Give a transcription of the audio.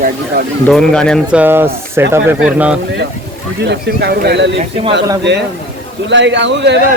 दोन गाण्यांचा सेटअप आहे पूर्ण. तुला एक सांगू काय?